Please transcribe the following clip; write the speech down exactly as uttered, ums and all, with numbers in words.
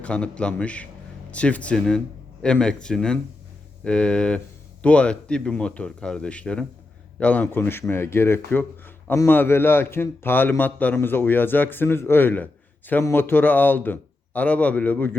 Kanıtlamış. Çiftçinin, emekçinin eee, dua ettiği bir motor kardeşlerim. Yalan konuşmaya gerek yok. Ama ve lakin talimatlarımıza uyacaksınız öyle. Sen motoru aldın. Araba bile bugün.